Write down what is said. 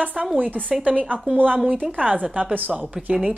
Gastar muito e sem também acumular muito em casa, tá, pessoal? Porque nem